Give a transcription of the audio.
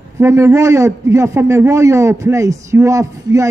You are from a royal place. You are